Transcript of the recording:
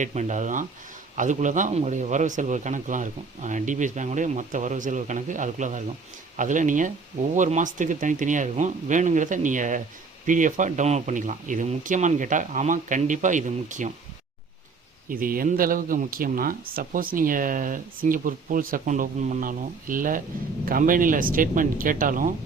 Statement அதுதான். அதுக்குள்ளே தான் உங்களுடைய வரவு செலவு கணக்கெலாம் இருக்கும். டிபிஎஸ் பேங்கோடைய மொத்த வரவு செலவு கணக்கு அதுக்குள்ளே தான் இருக்கும். அதில் நீங்கள் ஒவ்வொரு மாதத்துக்கு தனித்தனியாக இருக்கும். வேணுங்கிறத நீங்கள் பிடிஎஃபாக டவுன்லோட் பண்ணிக்கலாம். இது முக்கியமானு கேட்டால் ஆமாம், கண்டிப்பாக இது முக்கியம். இது எந்த அளவுக்கு முக்கியம்னா, சப்போஸ் நீங்கள் Singapore pools account open பண்ணாலும் இல்லை கம்பெனியில் ஸ்டேட்மெண்ட் கேட்டாலும்.